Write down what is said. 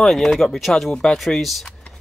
You know, they've got rechargeable batteries.